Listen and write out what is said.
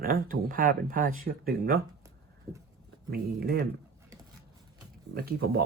นะถุงผ้าเป็นผ้าเชือกดึงเนาะ มีเล่ม เมื่อกี้ผมบอก